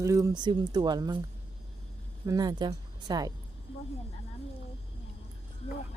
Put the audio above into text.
ลืมซึมตัวแล้วมั้ง มันน่าจะใส่ บ่เห็นอันนั้นเลยโยก.